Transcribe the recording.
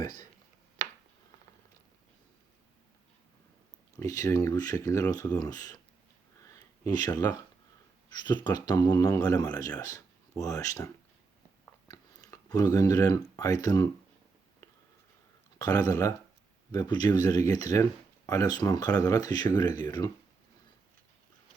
Evet. İç rengi bu şekilde Rotodonus. İnşallah Stuttgart'tan bundan kalem alacağız. Bu ağaçtan. Bunu gönderen Aydın Karadal'a ve bu cevizleri getiren Ali Osman Karadal'a teşekkür ediyorum.